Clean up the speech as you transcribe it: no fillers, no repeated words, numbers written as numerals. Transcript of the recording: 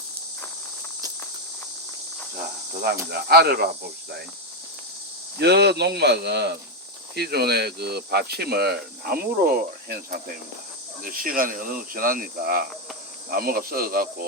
자, 그 다음 이제 아래로 한번 봅시다. 이 농막은 기존의 그 받침을 나무로 한 상태입니다. 이제 시간이 어느 정도 지나니까 나무가 썩어갖고.